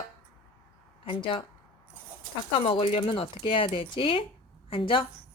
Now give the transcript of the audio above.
앉아. 깎아 먹으려면 어떻게 해야 되지? 앉아.